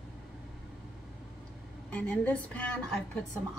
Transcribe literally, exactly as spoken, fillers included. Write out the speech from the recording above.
And in this pan, I've put some